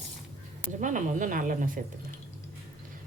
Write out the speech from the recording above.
கொஞ்சமாக நம்ம வந்து நல்லெண்ணெய் சேர்த்துக்கலாம்.